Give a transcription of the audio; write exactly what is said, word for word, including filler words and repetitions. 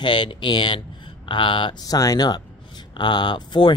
Ahead and uh, sign up uh, for.